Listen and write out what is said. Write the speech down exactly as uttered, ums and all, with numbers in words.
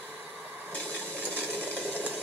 (no speech)